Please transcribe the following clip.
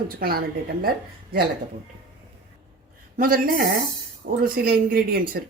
வச்சுக்கலாம். 2 டம்ளர் ஜலத்தை போட்டு முதல்ல ஒரு சில இன்க்ரீடியன்ட்ஸ் இருக்குது.